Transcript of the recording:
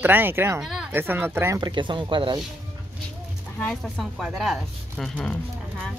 Traen, creo. Esas no traen porque son cuadraditas. Ajá, estas son cuadradas. Ajá. Ajá.